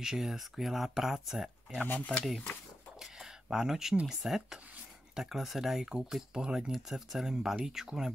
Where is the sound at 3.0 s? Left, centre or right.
Centre.